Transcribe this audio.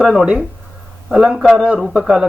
ನೋಡಿ, ಅಲಂಕಾರ, ರೂಪಕ.